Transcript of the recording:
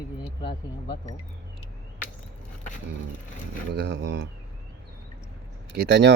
Ini klase ng bato. Baga, oh. Kita nyo.